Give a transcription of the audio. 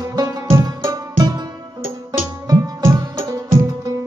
(no speech)